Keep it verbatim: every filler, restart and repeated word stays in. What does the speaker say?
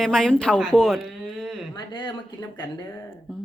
ใหม่ๆมันเฒ่าโพด มาเด้อมากินน้ำกันเด้อ